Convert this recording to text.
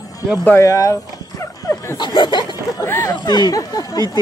Ya bayar. Iti.